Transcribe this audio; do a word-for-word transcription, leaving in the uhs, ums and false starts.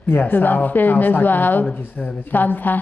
who Yes, our, I've seen our as well. Service, yes. Fantastic.